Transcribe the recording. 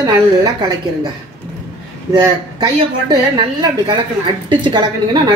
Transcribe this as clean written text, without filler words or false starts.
நல்லா கலக்கிருங்க. இதை கையை போட்டு நல்லா அப்படி கலக்கணும். அடித்து கலக்குனீங்கன்னா.